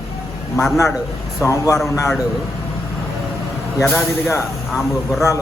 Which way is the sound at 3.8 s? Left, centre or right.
Centre.